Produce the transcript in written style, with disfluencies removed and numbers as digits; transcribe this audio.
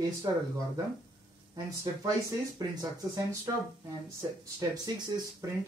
A-star algorithm, and step 5 says print success and stop, and step 6 is print